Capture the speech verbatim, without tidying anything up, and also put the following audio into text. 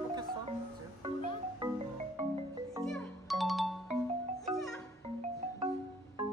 행복했어? 지금?